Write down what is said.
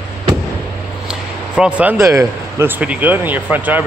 Front fender looks pretty good, and your front driver.